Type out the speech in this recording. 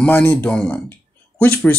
Amani Donland, which